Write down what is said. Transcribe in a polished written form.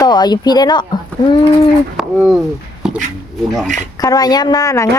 ຕໍ່ເອົາຢູ່ພີ້ໄດ້เนาะ ເອີ พี่น้อง คันว่ายามหน้าน่ะ